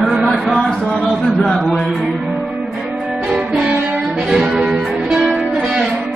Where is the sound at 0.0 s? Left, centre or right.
Centre.